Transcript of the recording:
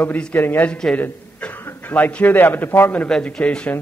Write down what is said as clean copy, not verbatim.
Nobody's getting educated. Like here they have a Department of Education.